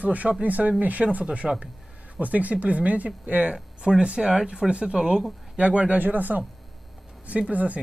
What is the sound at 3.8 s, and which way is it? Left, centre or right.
Speech, right.